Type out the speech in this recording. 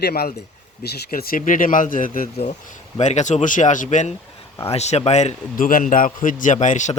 মাল দেয়, বিশেষ করে চিপ রেটে মাল যেতে তো ভাইয়ের কাছে অবশ্যই আসবেন, আসিয়া ভাইয়ের দোকানটা খুঁজা ভাইয়ের সাথে।